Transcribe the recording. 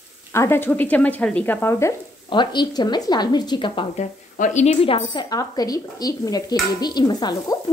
आधा छोटी चम्मच हल्दी का पाउडर और 1 चम्मच लाल मिर्ची का पाउडर। और इन्हें भी डालकर आप करीब 1 मिनट के लिए भी इन मसालों को।